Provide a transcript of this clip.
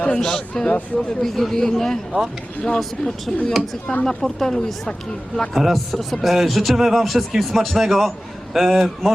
Ten sztyw wigilijny dla osób potrzebujących. Tam na portelu jest taki plakat. Raz To sobie życzymy Wam wszystkim smacznego.